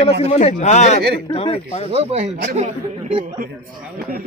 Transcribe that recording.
हाँ।